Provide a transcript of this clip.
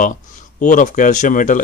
Ore of calcium metal.